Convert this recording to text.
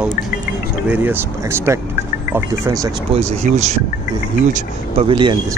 The various aspect of Defence Expo is a huge, huge pavilion. This.